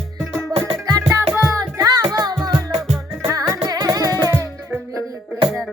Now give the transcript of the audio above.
বন কাটাবো যাবো বলো কোনখানে। পিরিতের।